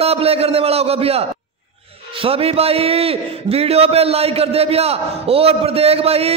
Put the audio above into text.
Play करने वाला होगा भैया। सभी भाई वीडियो पे लाइक कर दे भैया, और प्रत्येक भाई।